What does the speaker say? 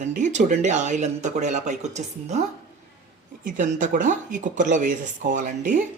అండి. చూడండి, ఆయిల్ అంతా కూడా ఎలా పైకి వచ్చేసిందో. ఇదంతా కూడా ఈ కుక్కర్లో వేసేసుకోవాలండి.